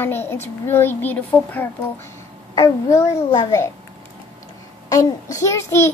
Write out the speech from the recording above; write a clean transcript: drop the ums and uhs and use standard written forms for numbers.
On it, it's really beautiful purple. I really love it. And here's the